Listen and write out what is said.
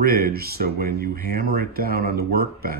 Ridge, so when you hammer it down on the workbench,